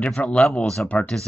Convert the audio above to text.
Different levels of participation.